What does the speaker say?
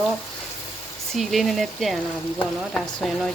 ဆီလေးနည်းနည်းပြန်လာပြီပေါ့နော်။ဒါဆိုရင်တော့